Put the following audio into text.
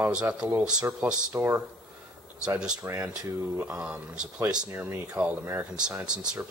I was at the little surplus store, so I just ran to, there's a place near me called American Science and Surplus.